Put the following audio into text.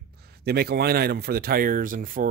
They make a line item for the tires and for